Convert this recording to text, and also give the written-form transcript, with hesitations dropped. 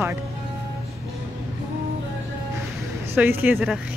Hard. So इसलिए ज़रा।